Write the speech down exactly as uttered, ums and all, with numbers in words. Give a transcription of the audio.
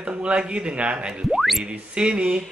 Ketemu lagi dengan Aidil Fikrie di sini.